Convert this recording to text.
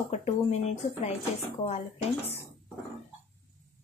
ఒక 2 minutes fry చేసుకోవాలి friends.